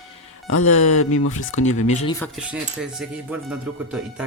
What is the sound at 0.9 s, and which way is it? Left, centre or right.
Speech, left.